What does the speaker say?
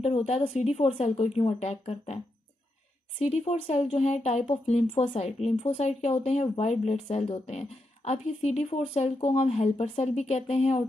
होता है तो CD4 cell को क्यों अटैक करता है? CD4 cell जो है type of lymphocyte. Lymphocyte क्या होते हैं? White blood cells होते हैं। अब ये CD4 cell को हम हेल्पर सेल भी कहते हैं और